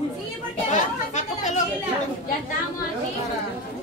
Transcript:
Sí, porque ya estamos aquí.